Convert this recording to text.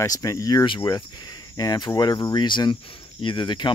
I spent years with, and for whatever reason, either the